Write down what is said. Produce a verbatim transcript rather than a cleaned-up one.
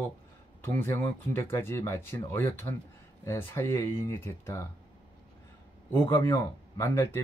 동생은 군대까지 마친 어엿한 사회인이 됐다. 오가며 만날 때.